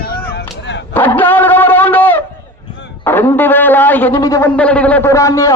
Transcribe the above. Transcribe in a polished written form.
14వ round 2800 అడుగుల దూరాన్ని.